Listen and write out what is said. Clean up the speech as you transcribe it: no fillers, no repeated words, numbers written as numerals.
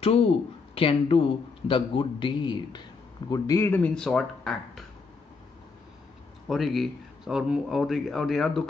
Too can do the good deed. Good deed means what? Act. ಅವರಿಗೆ ಅವ್ರು ಯಾರು.